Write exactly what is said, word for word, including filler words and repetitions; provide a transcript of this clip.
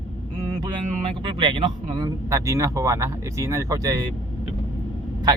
อืมพูดมันมันก็แปลกๆอยู่เนาะมันตัดดินนะเพราะว่านะ FC น่าจะเข้าใจ คลาด